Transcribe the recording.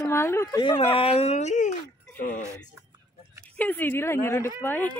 Malu. Ih, malu. Ih. Tuh. Si Dila nyeruduk bae.